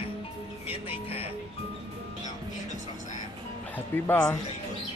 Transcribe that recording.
មានន័យថា Happy bar.